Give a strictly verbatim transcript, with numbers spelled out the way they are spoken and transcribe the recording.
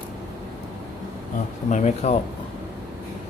อ้าวทำไมไม่เข้า